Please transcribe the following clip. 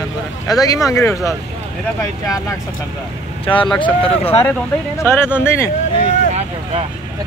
जानवर है। ऐसा की मांग रहे हो उस्ताद? मेरा भाई 4,70,000। 4,70,000। सारे दोंदे ही ने? सारे दोंदे ही ने।